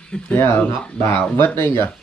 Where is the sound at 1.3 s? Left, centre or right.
Left.